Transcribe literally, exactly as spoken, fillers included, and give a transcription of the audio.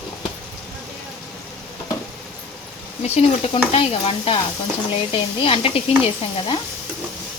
Machine కుట్టుకుంటా ఇక వంట కొంచెం లేట్ అయింది. అంటే టిఫిన్ చేసాం కదా.